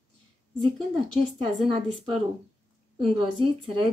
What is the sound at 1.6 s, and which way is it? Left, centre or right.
A woman's voice, right.